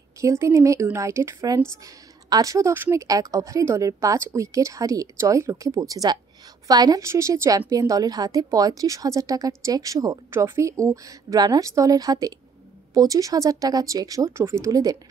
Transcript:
খেলতে নেমে United friends 18.1 ওভারে দলের 5 উইকেট হারিয়ে জয়ের লক্ষ্যে পৌঁছে যায়। ফাইনাল শেষে চ্যাম্পিয়ন দলের হাতে 35,000 টাকার চেক সহ ট্রফি ও রানার্স দলের হাতে 25,000 টাকার চেক সহ ট্রফি তুলে দেন।